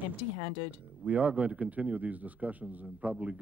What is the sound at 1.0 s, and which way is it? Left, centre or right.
Speech, right.